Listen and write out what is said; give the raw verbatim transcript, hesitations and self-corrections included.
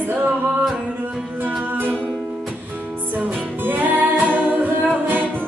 The heart of love. So I never went.